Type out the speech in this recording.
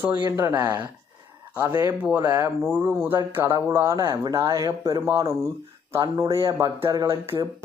சொல்கின்றன. அதே போல முழு முதற் கடவுளான விநாயகப் பெருமானும் தன்னுடைய பக்தர்களுக்கு.